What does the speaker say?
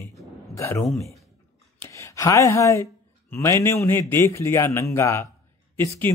घरों में। हाय हाय मैंने उन्हें देख लिया नंगा, इसकी।